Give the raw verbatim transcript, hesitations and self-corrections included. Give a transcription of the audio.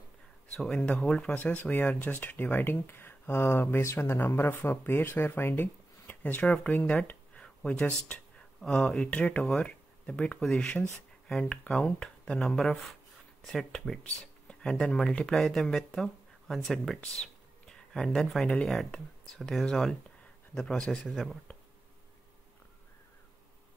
So in the whole process we are just dividing uh, based on the number of uh, pairs we are finding. Instead of doing that, we just uh, iterate over the bit positions and count the number of set bits and then multiply them with the unset bits and then finally add them. So this is all the process is about.